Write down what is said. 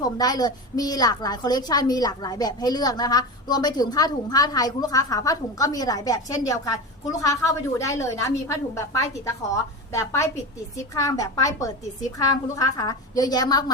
ชมได้เลย มีหลากหลายคอลเลกชันมีหลากหลายแบบให้เลือกนะคะ รวมไปถึงผ้าถุงผ้าไทยคุณลูกค้าขาผ้าถุงก็มีหลายแบบเช่นเดียวกัน คุณลูกค้าเข้าไปดูได้เลยนะ มีผ้าถุงแบบป้ายติดตะขอ แบบป้ายปิดติดซิปข้าง แบบป้ายเปิดติดซิปข้างคุณลูกค้าขาเยอะแยะมากมาย